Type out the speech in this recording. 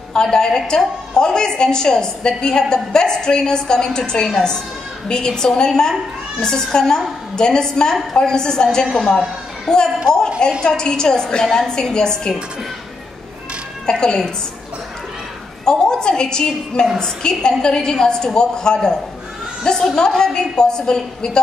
Our director always ensures that we have the best trainers coming to train us, be it Sonal ma'am, Mrs. Khanna, Dennis ma'am or Mrs. Anjan Kumar, who have all helped our teachers in enhancing their skill. Accolades. Awards and achievements keep encouraging us to work harder. This would not have been possible without